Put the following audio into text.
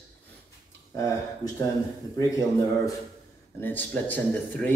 Goes down the brachial nerve and then splits into three.